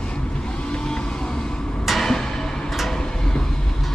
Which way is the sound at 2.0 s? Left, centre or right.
Centre.